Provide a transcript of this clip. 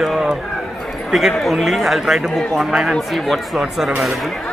Ticket only. I'll try to book online and see what slots are available.